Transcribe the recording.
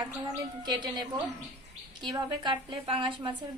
এখন আমি কেটে নেব। কিভাবে কাটলে পাঙাশ মাছের